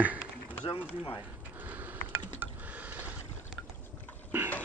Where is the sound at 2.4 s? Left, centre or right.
Right.